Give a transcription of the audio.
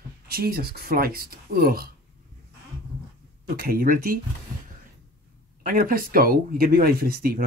Jesus Christ. Ugh. Okay, you ready? I'm going to press go. You're going to be ready for this, Stephen.